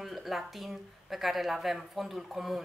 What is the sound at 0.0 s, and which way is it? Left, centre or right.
A woman's voice, centre.